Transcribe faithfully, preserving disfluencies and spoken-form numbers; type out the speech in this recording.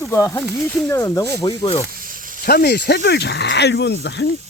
한 이십 년은 넘어 보이고요. 참이 색을 잘 입은 한,